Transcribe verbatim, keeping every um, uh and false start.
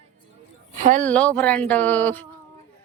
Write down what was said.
Hello friend.